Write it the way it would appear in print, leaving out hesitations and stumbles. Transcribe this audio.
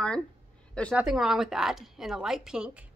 There's nothing wrong with that, in a light pink.